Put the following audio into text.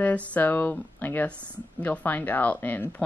This, so I guess you'll find out in